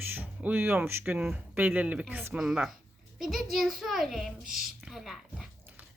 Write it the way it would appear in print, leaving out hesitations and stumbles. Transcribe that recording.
Uyuyormuş günün belirli bir kısmında. Bir de cinsi öyleymiş herhalde.